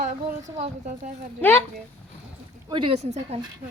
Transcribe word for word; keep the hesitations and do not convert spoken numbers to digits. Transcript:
বড়। ওইটা গেছেন সেখান।